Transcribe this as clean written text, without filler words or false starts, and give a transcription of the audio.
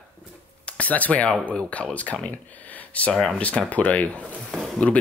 So that's where our oil colors come in. So I'm just going to put a little bit